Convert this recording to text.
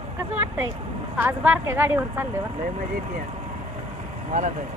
कसं वाटतंय आज बारक्या गाडीवर चाललोय बरं? लय मजा येते मला तर.